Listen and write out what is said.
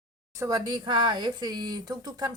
สวัสดีค่ะ FC ทุกท่าน